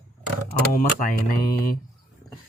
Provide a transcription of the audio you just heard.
เอามาใส่ใน